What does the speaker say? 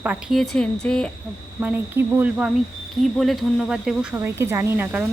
পাঠিয়েছেন যে মানে কি বলবো, আমি কি বলে ধন্যবাদ দেবো সবাইকে জানি না, কারণ।